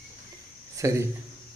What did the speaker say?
சரி.